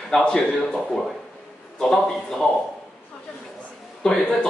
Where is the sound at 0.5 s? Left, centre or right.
Centre.